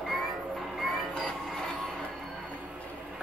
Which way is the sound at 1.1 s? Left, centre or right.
Centre.